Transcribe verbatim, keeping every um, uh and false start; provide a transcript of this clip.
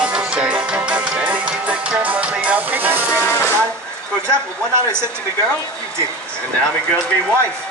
Say, but many things I can't, but I'll take it life. For example, one night I said to the girl, You didn't. And now my girl's me wife.